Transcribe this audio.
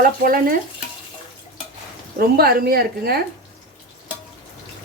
பொல பொலன்னு ரொம்ப அருமையாக இருக்குங்க.